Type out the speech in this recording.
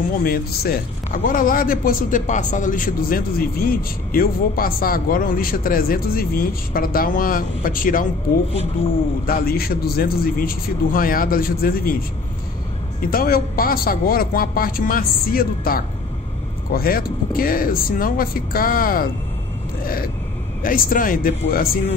Momento certo. Agora lá, depois de eu ter passado a lixa 220, eu vou passar agora uma lixa 320 para tirar um pouco da lixa 220, do ranhado da lixa 220. Então eu passo agora com a parte macia do taco, correto? Porque senão vai ficar é estranho depois, assim.